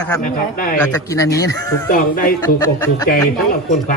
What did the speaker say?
นะครับ นะครับได้ เราจะกินอันนี้ ถูกต้องได้ถูกอกถูกใจสำหรับคนฟัง